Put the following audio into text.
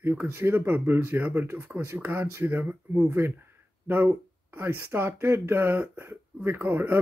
You can see the bubbles here, but of course you can't see them moving. Now, I started